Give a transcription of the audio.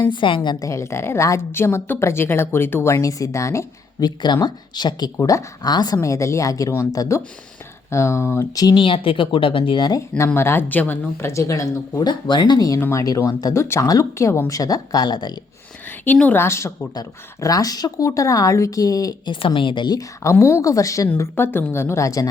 ಸ್ಯಾಂಗ್ ಅಂತ ಹೇಳ್ತಾರೆ. ರಾಜ್ಯ ಮತ್ತು ಪ್ರಜೆಗಳ ಕುರಿತು ವರ್ಣಿಸಿದ್ದಾನೆ ವಿಕ್ರಮ ಶಕೆ ಕೂಡ ಆ ಸಮಯದಲ್ಲಿ ಆಗಿರುವಂಥದ್ದು. ಚೀನಿ ಯಾತ್ರಿಕ ಕೂಡ ಬಂದಿದ್ದಾರೆ. ನಮ್ಮ ರಾಜ್ಯವನ್ನು ಪ್ರಜೆಗಳನ್ನು ಕೂಡ ವರ್ಣನೆಯನ್ನು ಮಾಡಿರುವಂಥದ್ದು ಚಾಲುಕ್ಯ ವಂಶದ ಕಾಲದಲ್ಲಿ. ಇನ್ನು ರಾಷ್ಟ್ರಕೂಟರ ಆಳ್ವಿಕೆ ಸಮಯದಲ್ಲಿ ಅಮೋಘ ವರ್ಷ ನೃಪತುಂಗನು ರಾಜನ.